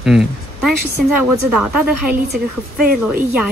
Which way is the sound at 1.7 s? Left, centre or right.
Centre.